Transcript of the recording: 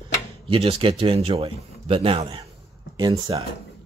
You just get to enjoy. But now then, inside.